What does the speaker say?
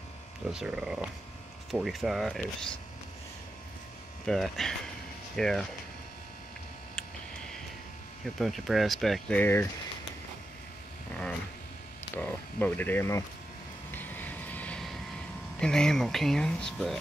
Those are all 45s. But yeah, got a bunch of brass back there. All loaded ammo in the ammo cans, but.